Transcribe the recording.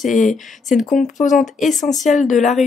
C'est une composante essentielle de la